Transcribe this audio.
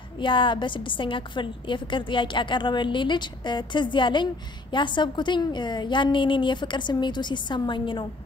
ያ በስድስተኛ ክፍል የፍቅር ጥያቄ ያቀረበልኝ ልጅ ትዝ ያለኝ ያሰብኩትኝ ያኔ እኔን የፍቅር ስሜቱ ሲሰማኝ ነው።